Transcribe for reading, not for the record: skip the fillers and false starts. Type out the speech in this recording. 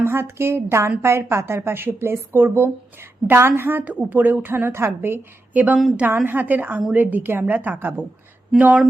হাতকে ডান পায়ের পাতার পাশে প্লেস করব। ডান হাত উপরে উঠানো থাকবে এবং ডান হাতের আঙুলের দিকে আমরা তাকাবো। নর্মাল।